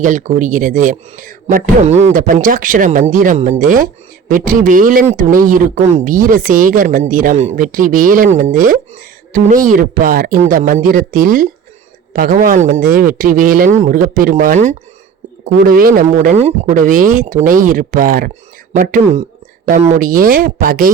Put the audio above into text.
கூறுகிறது. மற்றும் இந்த பஞ்சாட்சர மந்திரம் வெற்றிவேலன் துணை இருக்கும் வீரசேகர் மந்திரம். வெற்றிவேலன் துணை இருப்பார். இந்த மந்திரத்தில் பகவான் வெற்றிவேலன் முருகப்பெருமான் கூடவே நம்முடன் கூடவே துணை இருப்பார். மற்றும் நம்முடைய பகை